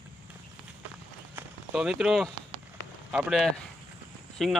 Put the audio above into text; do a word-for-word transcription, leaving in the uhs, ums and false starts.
તો મિત્રો, આપણે સિંગના.